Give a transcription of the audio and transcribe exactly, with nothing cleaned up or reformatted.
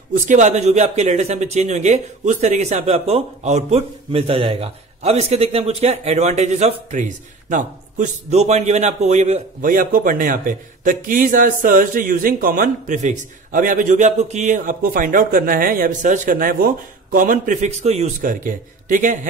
उसके बाद में जो भी आपके लेटर्स यहाँ पे चेंज होंगे उस तरीके से यहाँ पे आपको आउटपुट मिलता जाएगा। अब इसके देखते हैं कुछ क्या advantages of trees. ना कुछ दो पॉइंट गिवन आपको, वही वही आपको पढ़ने हैं यहाँ पे। The keys are searched using common prefix. अब यहाँ पे जो भी आपको की आपको फाइंड आउट करना है या सर्च करना है वो कॉमन प्रीफिक्स को यूज करके, ठीक है।